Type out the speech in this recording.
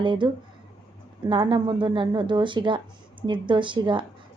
లేదు. నాన్న ముందు నన్ను దోషిగా, నిర్దోషిగా.